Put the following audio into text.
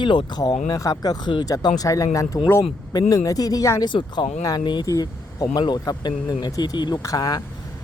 ที่โหลดของนะครับก็คือจะต้องใช้แรงดันถุงลม เป็นหนึ่งในที่ที่ยากที่สุดของงานนี้ที่ผมมาโหลดครับเป็นหนึ่งในที่ที่ลูกค้า